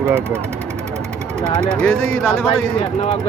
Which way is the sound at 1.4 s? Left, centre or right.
Centre.